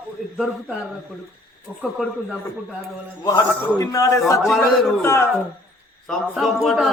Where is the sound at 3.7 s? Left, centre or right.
Left.